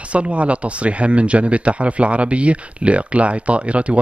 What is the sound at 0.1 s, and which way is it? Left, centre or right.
A man's voice, right.